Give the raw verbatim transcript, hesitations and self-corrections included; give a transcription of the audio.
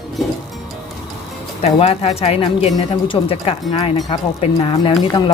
แต่ว่าถ้าใช้น้ำเย็นเนี่ยท่านผู้ชมจะกะง่ายนะคะพอเป็นน้ำแล้วนี่ต้อง